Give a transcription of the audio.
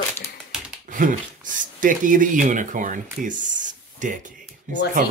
Sticky the unicorn. He's sticky. He's covered.